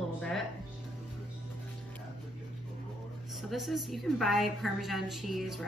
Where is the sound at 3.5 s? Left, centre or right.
Centre.